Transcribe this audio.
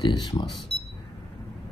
定します。